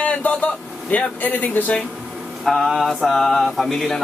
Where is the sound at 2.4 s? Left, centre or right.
Centre.